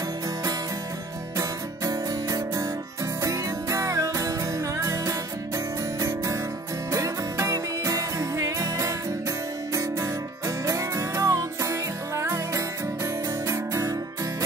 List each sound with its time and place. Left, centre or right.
1.9 s music: right